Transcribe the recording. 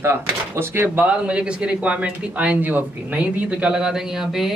था। उसके बाद मुझे किसकी रिक्वायरमेंट थी, आईएनजी वर्ब की, नहीं थी तो क्या लगा देंगे यहाँ पे?